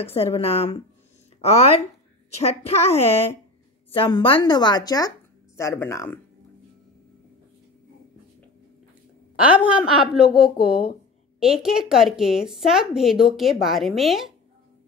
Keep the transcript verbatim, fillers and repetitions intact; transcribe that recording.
सर्वनाम और छठा है संबंधवाचक सर्वनाम। अब हम आप लोगों को एक एक करके सब भेदों के बारे में।